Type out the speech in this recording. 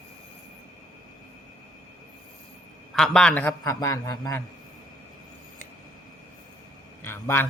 พระบ้านนะครับ พระบ้านพระบ้าน บ้าน